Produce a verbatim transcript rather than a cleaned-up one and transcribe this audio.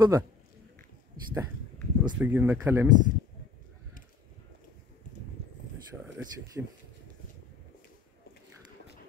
Da işte burası da Girne Kalemiz. Şöyle çekeyim.